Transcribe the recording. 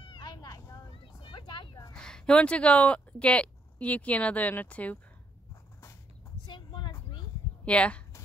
I'm not going to. Where'd Dad go? He went to go get Yuki another inner tube. Same one as me? Yeah.